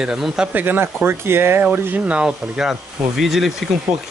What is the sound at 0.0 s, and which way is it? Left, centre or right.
Speech, centre.